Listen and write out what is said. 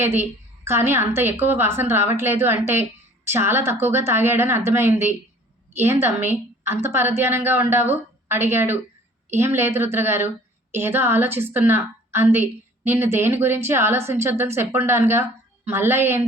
కానీ అంత ఎక్కువ వాసన రావట్లేదు అంటే చాలా తక్కువగా తాగాడని అర్థమైంది. ఏందమ్మీ అంత పరధ్యానంగా ఉండావు? అడిగాడు. ఏం లేదు రుద్రగారు, ఏదో ఆలోచిస్తున్నా అంది. నిన్ను దేని గురించి ఆలోచించొద్దని చెప్పుండానుగా, మళ్ళా ఏంది?